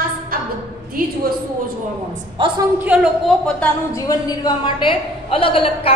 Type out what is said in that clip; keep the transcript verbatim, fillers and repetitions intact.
આ બધી જ વસ્તુઓ જોવા મળશે. અસંખ્ય લોકો પોતાનું જીવન નિર્વાહ માટે અલગ અલગ કામ.